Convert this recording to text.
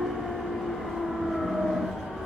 (no speech)